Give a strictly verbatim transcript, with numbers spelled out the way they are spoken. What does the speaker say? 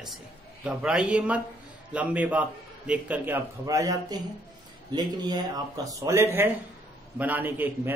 ऐसे घबराइए मत, लंबे बाग देख करके आप घबरा जाते हैं, लेकिन यह आपका सॉलिड है। बनाने के एक।